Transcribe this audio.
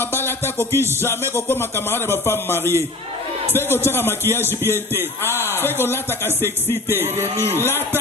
Abala te akoki jamais kokoma camarade ya bafemme mariée. Seki otiaka maquillage bien te, seki olataka sexy te, lata.